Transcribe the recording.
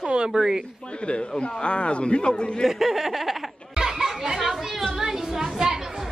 Cornbread. Look at that eyes on the girl.